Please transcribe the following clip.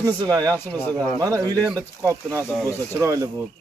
Yaxshimisizlar, yaxshimisizlar? Mana uylar ham bitib qolibdi, nasib bo'lsa, chiroyli bo'lib.